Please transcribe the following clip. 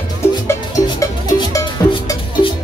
(no speech)